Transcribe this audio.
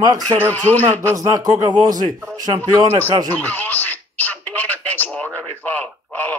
Maksa računa da zna koga vozi, šampione, kažemo. Boga mi hvala. Hvala.